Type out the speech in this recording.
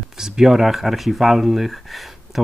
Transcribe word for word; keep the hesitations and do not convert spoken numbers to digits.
W zbiorach archiwalnych. To